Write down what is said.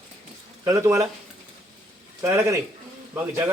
कळलं तुम्हाला? कळलं का नाही? मग जगा.